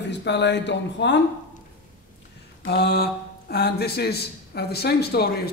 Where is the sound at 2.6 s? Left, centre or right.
Left.